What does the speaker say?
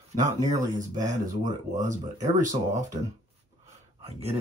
Not nearly as bad as what it was, but every so often I get it.